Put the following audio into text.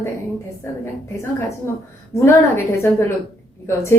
됐어, 그냥 대전 가지 뭐. 무난하게 대전 별로 이거.